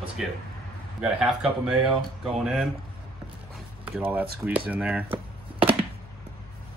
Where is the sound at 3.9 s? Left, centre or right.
Centre.